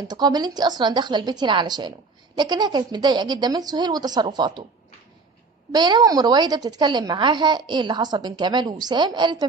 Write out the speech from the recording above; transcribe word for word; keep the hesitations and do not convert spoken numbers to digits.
الانتقام اللي انت أصلا داخله البيت هنا علشانه. لكنها كانت متضايقة جدا من سهيل وتصرفاته. بينما ام رويده بتتكلم معاها إيه اللي حصل بين كمال ووسام، قالت.